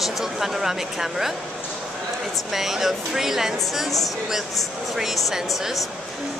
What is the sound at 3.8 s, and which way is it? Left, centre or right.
Speech, centre.